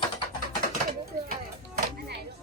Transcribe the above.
อันไหนลูก